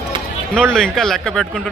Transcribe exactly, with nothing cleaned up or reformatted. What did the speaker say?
నోళ్ళు ఇంకా లెక్క పెట్టుకుంటున్నారు.